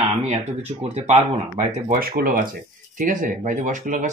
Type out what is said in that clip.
আমি এত কিছু করতে পারবো না, বাড়িতে বয়স্ক লোক আছে, ঠিক আছে, বাড়িতে বয়স্ক লোক আছে।